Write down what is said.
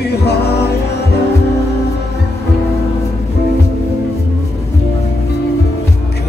Hayalan.